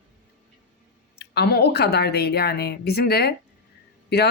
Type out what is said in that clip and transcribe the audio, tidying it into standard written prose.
Ama o kadar değil yani. Bizim de biraz.